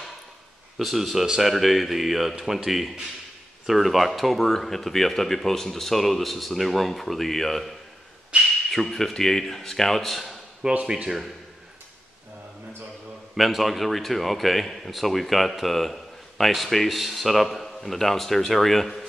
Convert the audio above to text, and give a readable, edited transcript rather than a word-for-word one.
This is Saturday, the 23rd of October at the VFW Post in DeSoto. This is the new room for the Troop 58 Scouts. Who else meets here? Men's Auxiliary. Men's Auxiliary too, okay. And so we've got nice space set up in the downstairs area.